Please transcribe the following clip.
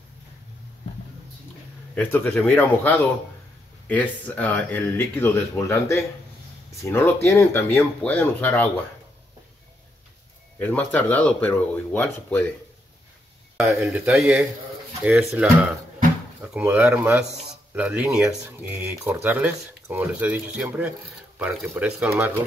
Esto que se mira mojado es el líquido desmoldante. Si no lo tienen, también pueden usar agua. Es más tardado, pero igual se puede. El detalle es acomodar más las líneas y cortarles, como les he dicho siempre, para que parezcan más.